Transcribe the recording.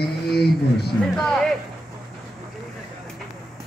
Mercy.